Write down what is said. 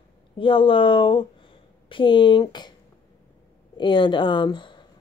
Yellow, pink, and